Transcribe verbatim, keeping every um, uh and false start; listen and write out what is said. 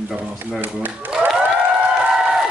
반갑습니다, 여러분.